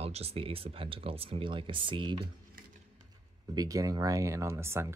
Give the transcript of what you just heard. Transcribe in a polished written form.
Just the Ace of Pentacles can be like a seed, the beginning, right? And on the Sun